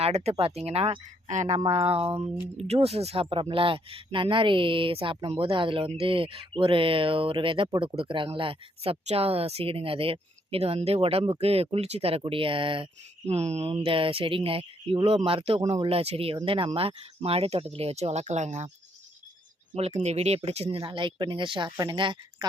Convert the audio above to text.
அடுத்து பார்த்திங்கன்னா நம்ம ஜூஸு சாப்பிட்றோம்ல, நன்னாரி சாப்பிடும்போது அதில் வந்து ஒரு ஒரு விதை போட்டு கொடுக்குறாங்கள்ல, சப்ஜா சீடுங்க அது. இது வந்து உடம்புக்கு குளிர்ச்சி தரக்கூடிய இந்த செடிங்க. இவ்வளோ மருத்துவ குணம் உள்ள செடியை வந்து நம்ம மாடி தோட்டத்தில் வச்சு வளர்க்கலாங்க. உங்களுக்கு இந்த வீடியோ பிடிச்சிருந்துச்சுன்னா லைக் பண்ணுங்கள், ஷேர் பண்ணுங்கள்.